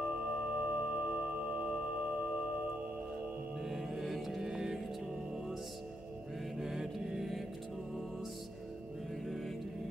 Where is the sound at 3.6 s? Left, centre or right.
Centre.